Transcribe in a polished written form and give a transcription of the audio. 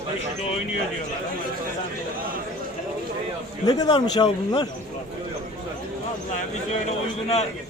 Beşi de oynuyor diyorlar ama Ne kadarmış abi bunlar? Vallahi biz öyle uyguna.